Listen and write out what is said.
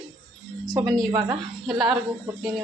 So ಬನ್ನಿ, ಇವಾಗ ಎಲ್ಲರಿಗೂ ಕೊಡ್ತೀನಿ.